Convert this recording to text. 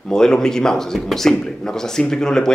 Modelos Mickey Mouse, así como simple, una cosa simple que uno le puede